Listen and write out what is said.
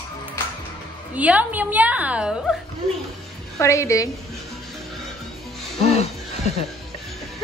Yum, yum, yum. What are you doing?